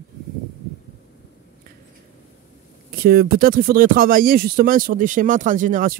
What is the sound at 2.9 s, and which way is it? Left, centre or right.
Speech, right.